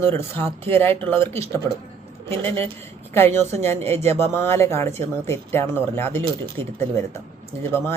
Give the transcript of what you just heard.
സാത്വികരായിട്ടുള്ളവർക്ക് ഇഷ്ടപ്പെടും. പിന്നെ കഴിഞ്ഞ ദിവസം ഞാൻ ജപമാല കാണിച്ചു തന്നത് തെറ്റാണെന്ന് പറഞ്ഞില്ല, അതിലൊരു തിരുത്തൽ വരുത്താം. ജപമാല.